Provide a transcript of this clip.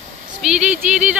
Speedy Dee.